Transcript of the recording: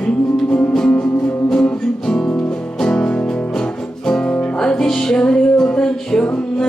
Обещали утонченно.